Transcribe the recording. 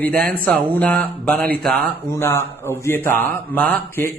Evidenza una banalità, una ovvietà, ma che